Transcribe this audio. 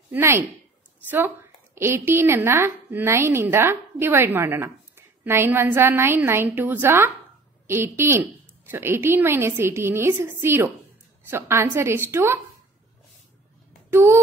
9. So 18 ಅನ್ನ 9 ಇಂದ divide ಮಾಡೋಣ. 9 1 za 9, 9 2 za 18. So 18 minus 18 is 0. So answer ಎಷ್ಟು? 2.